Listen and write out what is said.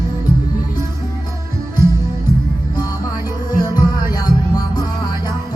ว่ามาเยอะมายังว่ามายัง